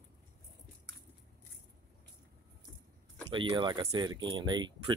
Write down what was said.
But yeah, like I said again, they pretty